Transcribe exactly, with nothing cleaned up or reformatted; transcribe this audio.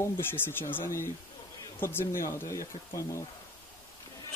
Бомбище сейчас, они под землей, да, я как поймал.